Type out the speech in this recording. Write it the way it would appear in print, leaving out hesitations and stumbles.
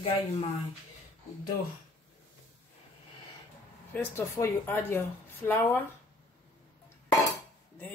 In my dough. First of all, you add your flour. Then